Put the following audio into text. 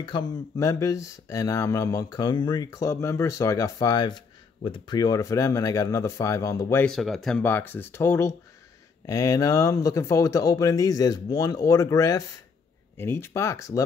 Club members, and I'm a Montgomery Club member, so I got 5 with the pre-order for them, and I got another 5 on the way, so I got 10 boxes total. And I'm looking forward to opening these. There's one autograph in each box.